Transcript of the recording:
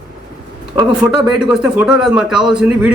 ఒక ఫోటో బయటకు వస్తే ఫోటో కాదు మాకు కావాల్సింది, వీడియో.